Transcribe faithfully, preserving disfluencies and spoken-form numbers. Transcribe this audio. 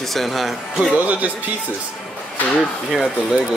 She's saying hi. Ooh, those are just pieces. So we're here at the Lego.